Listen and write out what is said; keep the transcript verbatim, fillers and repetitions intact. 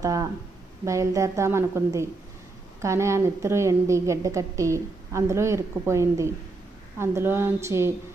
బయలుదేరదామనుకుంది. కానీ ఆ నెత్తురు ఎండి గడ్డకట్టి అందులో ఇరుక్కుపోయింది. అందులో నుంచి.